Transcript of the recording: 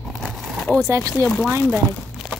Oh, it's actually a blind bag.